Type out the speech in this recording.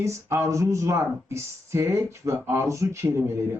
Arzunuz var mı? İstek ve arzu kelimeleri.